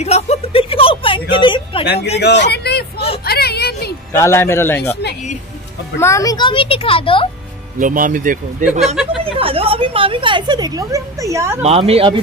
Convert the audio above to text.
दिखाओ, दिखाओ, पहन के देख, खड़े होके दिखाओ। अरे नहीं, अरे ये नहीं। काला है मेरा लहंगा। मामी को भी दिखा दो। लो मामी देखो, देखो। मामी को भी दिखा दो। अभी मामी को ऐसे देख लो, अभी हम तैयार हो। मामी अभी।